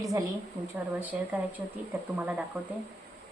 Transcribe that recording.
झाली, तुमच्याबरोबर शेअर करायची होती, तर तुम्हाला दाखवते.